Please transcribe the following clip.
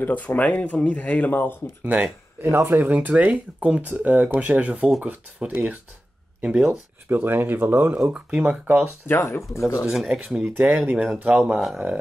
Dat voor mij in ieder geval niet helemaal goed. Nee. In aflevering 2 komt conciërge Volkert voor het eerst in beeld. Gespeeld door Henry van Loon, ook prima gecast. Ja, heel goed. En dat is dus een ex-militair die met een trauma